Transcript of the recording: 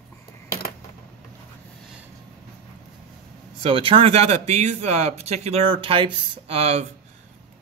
So it turns out that these particular types of